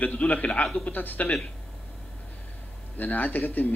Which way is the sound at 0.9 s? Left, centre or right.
Left.